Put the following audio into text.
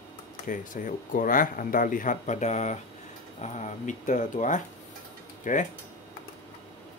Okey, saya ukur ah. Anda lihat pada meter tu ah. Okey.